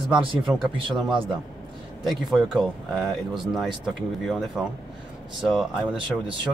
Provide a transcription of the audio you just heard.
Is Marcin from Capistrano Mazda. Thank you for your call. It was nice talking with you on the phone. So I want to show you this short